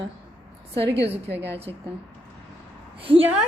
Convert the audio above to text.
Sarı gözüküyor gerçekten. Ya.